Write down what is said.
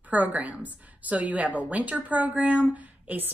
Programs. So you have a winter program, a